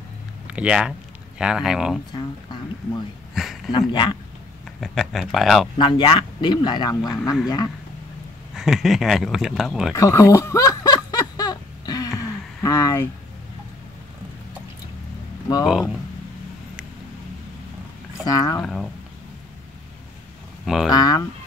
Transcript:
Cái giá là 2 muỗng. 6, 8, 10. 5 giá. Phải không? 5 giá, đếm lại đàng hoàng 5 giá. 2 4 6 8 10. Khó khổ. 2 4 6 6 10 8.